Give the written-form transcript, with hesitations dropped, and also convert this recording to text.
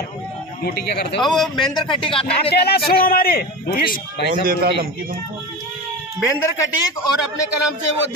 Duty क्या करते हो? और वो महेंद्र खटीक आता है। अकेला सुनो हमारी। कौन देता धमकी तुमको? महेंद्र खटीक और अपने का नाम से वो।